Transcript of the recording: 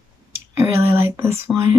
I really like this one.